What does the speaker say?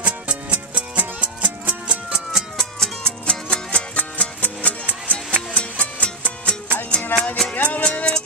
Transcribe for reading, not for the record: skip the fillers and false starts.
Ay, que nadie me hable de